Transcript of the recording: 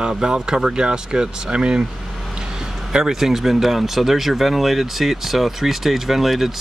Valve cover gaskets. I mean, everything's been done. So there's your ventilated seats. So 3-stage ventilated